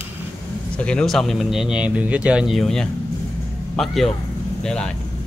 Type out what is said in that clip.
Sau khi nuốt xong thì mình nhẹ nhàng, đừng có chơi nhiều nha. Bắt vô, để lại.